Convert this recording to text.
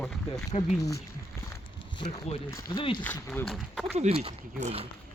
Ось теж кабіннички приходять. Подивіться, скільки вибору. От подивіться, скільки вибору.